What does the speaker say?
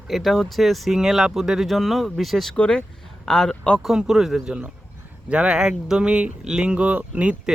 এটা হচ্ছে সিঙ্গেল আপুদের জন্য বিশেষ করে, আর অক্ষম পুরুষদের জন্য, যারা একদমই লিঙ্গ নিতে।